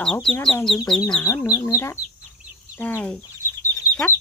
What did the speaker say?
Ổ kia nó đang chuẩn bị nở nữa nữa đó. Đây, khách.